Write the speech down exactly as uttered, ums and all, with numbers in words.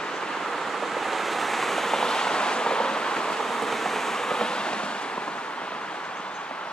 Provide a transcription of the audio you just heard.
(no speech)